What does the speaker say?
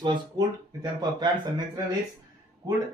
Was cooled with help of fans and natural air cooled.